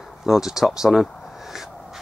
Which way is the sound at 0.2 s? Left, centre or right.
Centre.